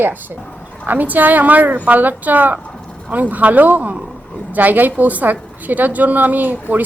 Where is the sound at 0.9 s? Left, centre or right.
Right.